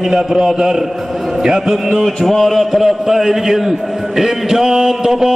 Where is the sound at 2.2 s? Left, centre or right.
Centre.